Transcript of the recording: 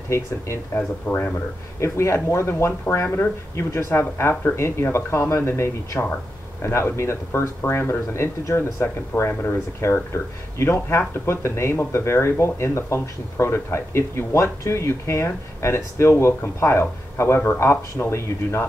Takes an int as a parameter. If we had more than one parameter, you would just have after int, you have a comma and then maybe char. And that would mean that the first parameter is an integer and the second parameter is a character. You don't have to put the name of the variable in the function prototype. If you want to, you can, and it still will compile. However, optionally, you do not